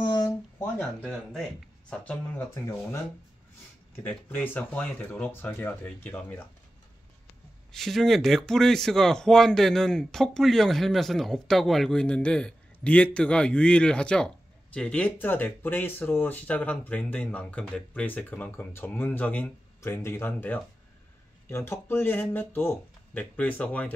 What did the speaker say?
호환이 안 되는데 4.0 같은 경우는 neck brace가 호환이 되도록 설계가 되어 있기도 합니다. 시중에 neck brace가 호환되는 턱분리형 헬멧은 없다고 알고 있는데 리에트가 유일하죠? 이제 리에트가 neck brace로 시작을 한 브랜드인 만큼 neck brace에 그만큼 전문적인 브랜드이기도 한데요. 이런 턱분리 헬멧도 neck brace가 호환이